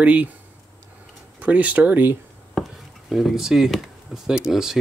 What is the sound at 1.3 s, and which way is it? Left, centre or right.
Speech, centre.